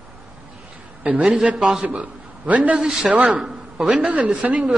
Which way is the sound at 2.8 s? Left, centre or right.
Centre.